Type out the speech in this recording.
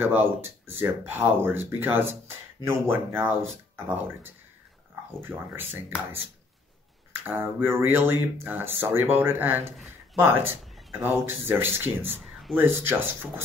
About their powers because no one knows about it. I hope you understand, guys. We're really sorry about it, but about their skins, let's just focus.